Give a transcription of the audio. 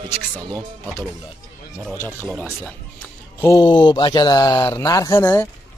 Ichki salon, потолок lar. Murojaat qilaverasizlar. Xo'p, akalar, narxini.